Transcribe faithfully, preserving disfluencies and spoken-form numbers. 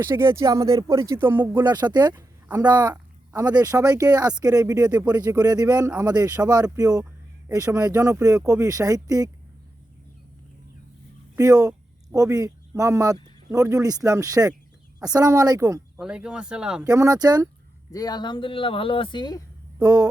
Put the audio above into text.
এসে গিয়েছি আমাদের পরিচিত মুখগুলার সাথে। আমরা আমাদের সবাইকে আজকের এই ভিডিওতে পরিচয় করে দিবেন আমাদের সবার প্রিয়, এই সময় জনপ্রিয় কবি সাহিত্যিক, প্রিয় কবি মোহাম্মদ নজরুল ইসলাম শেখ। আসসালামু আলাইকুম। ওয়ালাইকুম আসসালাম। কেমন আছেন? জি, আলহামদুলিল্লাহ ভালো আছি। তো।